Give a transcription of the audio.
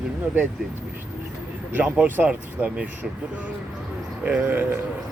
Reddetmiştir. Jean-Paul Sartre da meşhurdur.